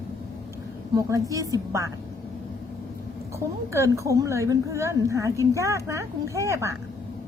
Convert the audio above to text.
หมกละ20 บาท คุ้มเกินคุ้มเลยเพื่อนๆ หากินยากนะกรุงเทพอ่ะ